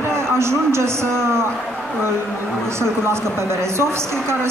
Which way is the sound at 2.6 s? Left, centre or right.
Right.